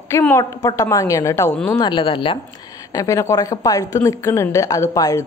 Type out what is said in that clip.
ഒക്കെ പൊട്ട മാങ്ങയാണ് കേട്ടോ, ഒന്നും നല്ലതല്ല. പിന്നെ കുറേയൊക്കെ പഴുത്ത് നിൽക്കുന്നുണ്ട്. അത്.